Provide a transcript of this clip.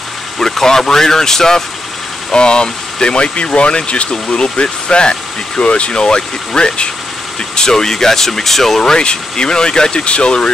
With a carburetor and stuff, they might be running just a little bit fat because, you know, like rich. So you got some acceleration. Even though you got the accelerator.